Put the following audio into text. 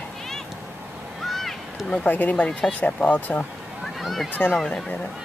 Didn't look like anybody touched that ball till number 10 over there did it.